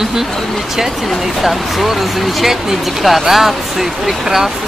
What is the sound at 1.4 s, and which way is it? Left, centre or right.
Speech, centre.